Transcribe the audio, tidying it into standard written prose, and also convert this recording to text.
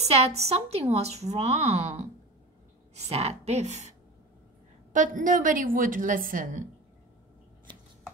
Said something was wrong, said Biff. But nobody would listen.